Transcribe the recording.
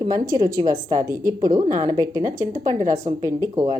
మంచి రుచి వస్తుంది. ఇప్పుడు నానబెట్టిన చింతపండు రసం పిండుకోవాలి.